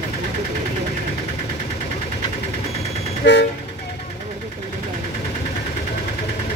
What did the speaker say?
(no speech)